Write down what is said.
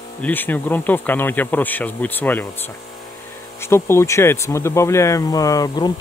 Лишнюю грунтовку, она у тебя просто сейчас будет сваливаться. Что получается? Мы добавляем грунт.